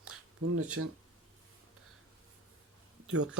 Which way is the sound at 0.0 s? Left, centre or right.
Right.